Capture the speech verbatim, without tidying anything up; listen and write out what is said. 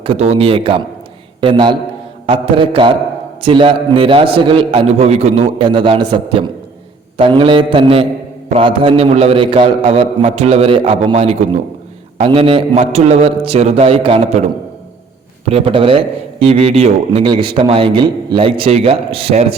തോന്നിയേക്കാം. എന്നാൽ അത്തരക്കാർ ചില നിരാശകൾ അനുഭവിക്കുന്നു എന്നതാണ് സത്യം. തങ്ങളെ തന്നെ പ്രാധാന്യമുള്ളവരെക്കാൾ അവർ മറ്റുള്ളവരെ അപമാനിക്കുന്നു. അങ്ങനെ മറ്റുള്ളവർ ചെറുതായി കാണപ്പെടും. പ്രിയപ്പെട്ടവരെ, ഈ വീഡിയോ നിങ്ങൾക്ക് ഇഷ്ടമായെങ്കിൽ ലൈക്ക് ചെയ്യുക, ഷെയർ.